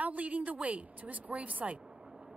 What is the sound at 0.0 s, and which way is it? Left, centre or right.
A woman's voice, right.